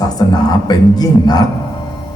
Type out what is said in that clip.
าสนาเป็นยิ่งนัก